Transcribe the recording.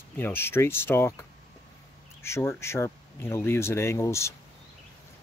You know, straight stalk, short, sharp, you know, leaves at angles.